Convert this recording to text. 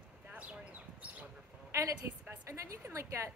That morning. Wonderful. And it tastes the best. And then you can like get